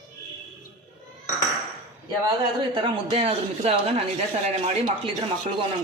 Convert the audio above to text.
ಯಾವಾಗಾದರೂ ಈ ಥರ ಮುದ್ದೆ ಏನಾದರೂ ಮಿಕ್ಕಿದವಾಗ ನಾನು ಇದೇ ಥರನೇ ಮಾಡಿ ಮಕ್ಕಳಿದ್ರೆ ಮಕ್ಳಿಗೂ ಒಂದೊಂದು.